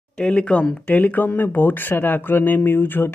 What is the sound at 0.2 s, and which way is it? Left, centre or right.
Speech, centre.